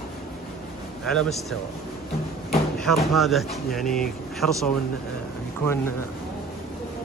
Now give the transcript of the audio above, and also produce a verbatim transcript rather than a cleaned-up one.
على مستوى الحرف هذا، يعني حرصوا ان يكون.